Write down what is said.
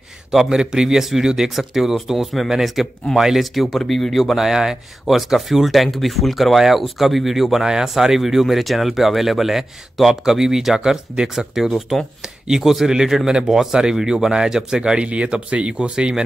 तो आप मेरे प्रीवियस वीडियो देख सकते हो दोस्तों, उसमें मैंने इसके माइलेज के ऊपर भी वीडियो बनाया है और इसका फ्यूल टैंक भी फुल करवाया, उसका भी वीडियो बनाया। सारे वीडियो मेरे चैनल पे अवेलेबल है, तो आप कभी भी जाकर देख सकते हो दोस्तों। ईको से रिलेटेड मैंने बहुत सारे वीडियो बनाए, जब से गाड़ी ली है तब से ईको से ही मैंने।